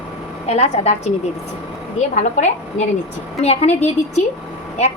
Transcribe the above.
এলাচ আর দারচিনি দিয়ে দিচ্ছি, দিয়ে ভালো করে নেড়ে নিচ্ছি। আমি এখানে দিয়ে দিচ্ছি 1